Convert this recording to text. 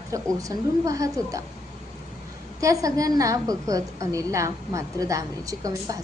ओसंडून वाहत होता. त्या सगळ्यांना बघत अनिलला मात्र दामिनीची कमी भासत.